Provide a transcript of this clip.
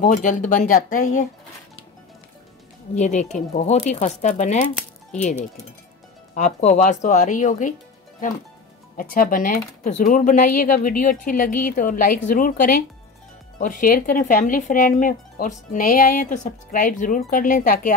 बहुत जल्द बन जाता है ये। ये देखें बहुत ही खस्ता बना है। ये देखें, आपको आवाज़ तो आ रही होगी, एकदम अच्छा बना है। तो ज़रूर बनाइएगा। वीडियो अच्छी लगी तो लाइक ज़रूर करें और शेयर करें फैमिली फ्रेंड में, और नए आए हैं तो सब्सक्राइब ज़रूर कर लें ताकि।